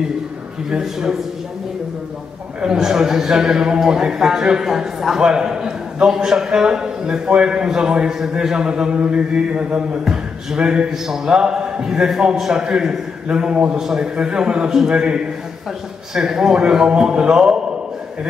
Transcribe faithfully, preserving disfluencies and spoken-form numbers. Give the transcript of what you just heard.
Qui bien sûr jamais le moment. Elle ne choisit jamais le moment d'écriture. Voilà. Donc chacun, les poètes, nous avons ici déjà Madame Loulidi et Madame Jbali qui sont là, qui défendent chacune le moment de son écriture. Madame Jbali, c'est pour le moment de l'aube.